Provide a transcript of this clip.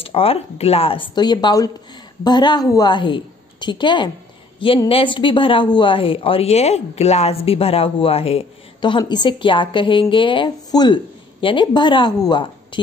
और ग्लास। तो ये बाउल भरा हुआ है, ठीक है, ये नेस्ट भी भरा हुआ है और ये ग्लास भी भरा हुआ है, तो हम इसे क्या कहेंगे? फुल, यानी भरा हुआ।